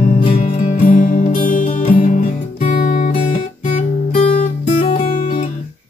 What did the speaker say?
(no speech)